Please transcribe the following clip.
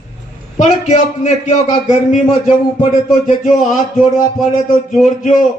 પણ ક્યાંક ને ક્યાંક આ ગરમીમાં જવું પડે તો જજો, હાથ જોડવા પડે તો જોડજો.